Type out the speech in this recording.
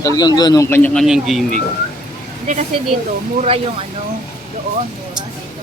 Talagang ganun, kanya-kanyang gimmick. Hindi kasi dito, mura yung ano, doon, mura. Dito.